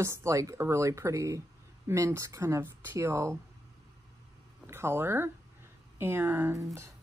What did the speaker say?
Just like a really pretty mint kind of teal color. And